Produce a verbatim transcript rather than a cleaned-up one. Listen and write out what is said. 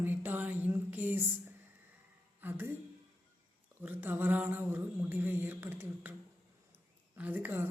பண்ணிட்டா இன்கேஸ் அது ஒரு தவறான ஒரு முடிவை ஏற்படுத்தி விட்டுரும். அதுக்காக.